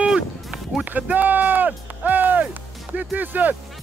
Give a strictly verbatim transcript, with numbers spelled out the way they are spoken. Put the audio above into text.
Goed gedaan! Hey, dit is het!